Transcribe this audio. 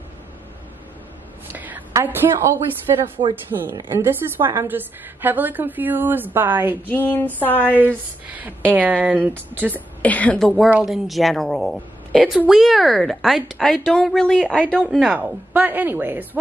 I can't always fit a 14, and this is why I'm just heavily confused by jean size and just the world in general. It's weird. I don't know. But anyways,